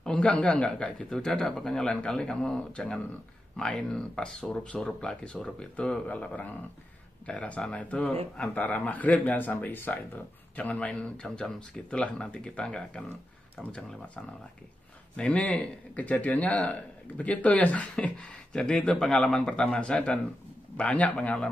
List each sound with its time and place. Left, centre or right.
0.0 s a sound: centre
0.3 s speech: left
1.1 s speech: centre
4.8 s speech: centre
11.0 s speech: centre
12.0 s speech: left
15.1 s speech: centre
18.9 s speech: centre; by 21.4 s left